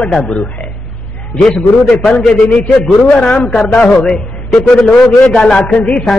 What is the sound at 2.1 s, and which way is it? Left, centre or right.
A man's voice, centre.